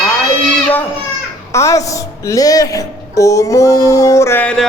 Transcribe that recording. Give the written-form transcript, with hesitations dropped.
അയ്വ അസ്ലിഹ് ഉമൂറന.